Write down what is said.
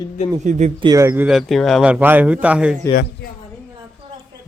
સીધી સીધી જ કહેવાય ગુજરાતીમાં. અમારા ભાઈ હુતા હોય છે.